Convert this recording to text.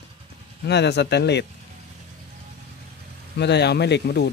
น่าจะสแตนเลส ไม่ได้เอาแม่เหล็กมาดูด